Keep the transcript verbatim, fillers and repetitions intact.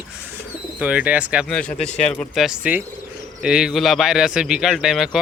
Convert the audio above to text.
তো এটা আজকে আপনাদের সাথে শেয়ার করতে আসছি। এইগুলা বাইরে আছে, বিকাল টাইম এখন।